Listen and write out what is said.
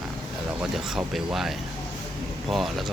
แล้วเราก็จะเข้าไปไหว้ หลวงพ่อแล้วก็